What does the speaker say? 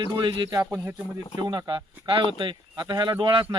डोळे जे ते आपण ह्याच्यामध्ये ठेवू नका. काय होतंय आता, ह्याला डोळाच नाही.